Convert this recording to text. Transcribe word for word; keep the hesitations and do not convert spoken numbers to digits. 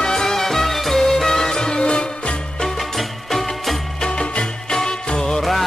Τώρα.